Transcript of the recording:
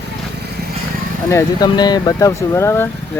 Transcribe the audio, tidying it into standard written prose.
અને હજુ તમને બતાવશું, બરાબર.